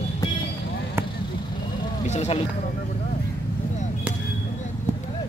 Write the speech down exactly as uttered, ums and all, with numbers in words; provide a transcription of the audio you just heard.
ବିଶାଲ ସାଲୁ।